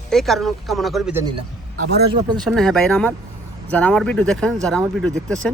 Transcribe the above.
এই কারণ কামনা করে বিদায় নিলাম। আবার আসবো আপনাদের সামনে। হ্যাঁ ভাইরা আমার, যারা আমার ভিডিও দেখেন, যারা আমার ভিডিও দেখতেছেন।